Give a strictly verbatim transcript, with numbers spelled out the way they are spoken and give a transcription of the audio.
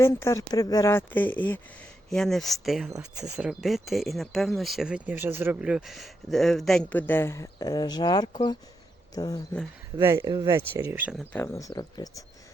Цвинтар прибирати, і я не встигла це зробити. І, напевно, сьогодні вже зроблю, вдень буде жарко, то ввечері вже, напевно, зроблю це.